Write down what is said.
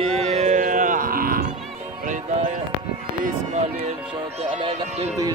Rida Ismail.